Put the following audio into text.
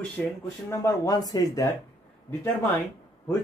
Question number 1 says that determine which